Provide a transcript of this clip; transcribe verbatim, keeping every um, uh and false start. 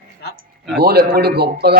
గోలు ఎప్పుడు గొప్పగా.